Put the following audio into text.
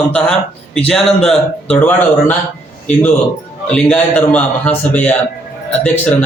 ಅಂತಹ ವಿಜಯಾನಂದ ದೊಡವಾಡ ಅವರನ್ನ ಇಂದು ಲಿಂಗಾಯತ ಧರ್ಮ ಮಹಾಸಭೆಯ ಅಧ್ಯಕ್ಷರನ್ನ.